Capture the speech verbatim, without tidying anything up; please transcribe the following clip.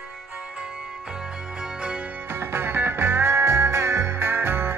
(no speech)